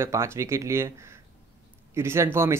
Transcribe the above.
5 wicket लिए। Recent form.